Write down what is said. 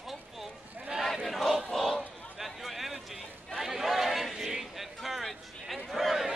Hopeful. And I've been hopeful that your energy and courage.